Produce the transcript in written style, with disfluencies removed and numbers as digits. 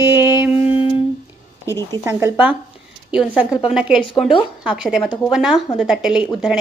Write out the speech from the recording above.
ಈ ರೀತಿ ಸಂಕಲ್ಪ. ಈ ಒಂದು ಸಂಕಲ್ಪವನ್ನು ಕೇಳಿಸ್ಕೊಂಡು ಅಕ್ಷತೆ ಮತ್ತು ಹೂವನ್ನು ಒಂದು ತಟ್ಟೆಯಲ್ಲಿ ಉದ್ಧರಣೆ.